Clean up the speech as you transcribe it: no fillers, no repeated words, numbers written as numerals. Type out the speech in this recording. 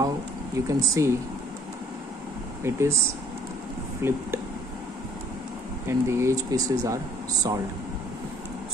Now you can see it is flipped and the edge pieces are solved.